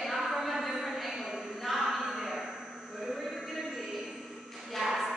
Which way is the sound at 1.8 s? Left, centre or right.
Centre.